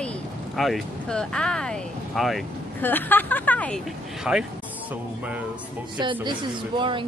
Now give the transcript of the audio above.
I. 可爱。 I. 可爱。 Hi. So small kids, So this is boring.